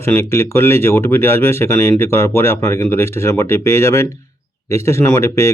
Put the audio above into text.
অপশানে ক্লিক করলেই যে ওটিপিটি আসবে, সেখানে এন্ট্রি করার পরে আপনারা কিন্তু রেজিস্ট্রেশন নাম্বারটি পেয়ে যাবেন। রেজিস্ট্রেশন নাম্বারটি পেয়ে।